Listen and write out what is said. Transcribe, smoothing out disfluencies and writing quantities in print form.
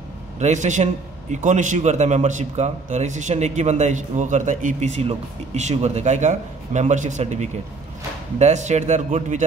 Registration कौन issue करता है मेंबरशिप का? तो रजिस्ट्रेशन एक ही बंदा वो करता है, EPC लोग इश्यू करते हैं। काय का? Membership certificate. Dash states are good which.